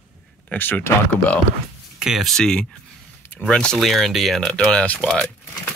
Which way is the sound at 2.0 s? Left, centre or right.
Centre.